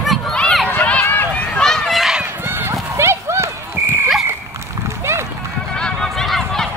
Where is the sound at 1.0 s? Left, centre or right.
Left.